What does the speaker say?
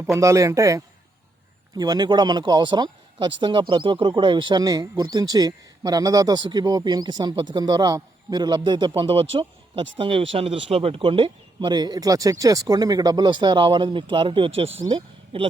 పొందాలి అంటే ఇవన్నీ కూడా మనకు అవసరం. ఖచ్చితంగా ప్రతి ఒక్కరు కూడా ఈ విషయాన్ని గుర్తించి మరి అన్నదాత సుఖీభవ పిఎం కిసాన్ పథకం ద్వారా మీరు లబ్ధి అయితే పొందవచ్చు. ఖచ్చితంగా ఈ విషయాన్ని దృష్టిలో పెట్టుకోండి. మరి ఇట్లా చెక్ చేసుకోండి, మీకు డబ్బులు వస్తాయా రావా అనేది మీకు క్లారిటీ వచ్చేస్తుంది. ఇట్లా.